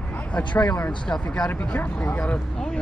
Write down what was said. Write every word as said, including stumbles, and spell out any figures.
A trailer and stuff. You got to be careful. You got to.